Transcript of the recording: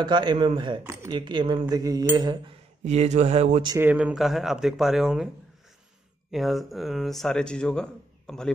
का mm है। एक mm देखिए ये है, ये जो है वो 6 mm का है, आप देख पा रहे होंगे यहाँ सारे चीज़ों का भली।